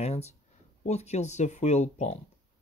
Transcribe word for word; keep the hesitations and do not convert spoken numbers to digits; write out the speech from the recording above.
What kills the fuel pump?